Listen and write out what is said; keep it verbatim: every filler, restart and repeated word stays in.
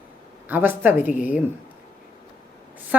അവസ്ഥ വരികയും.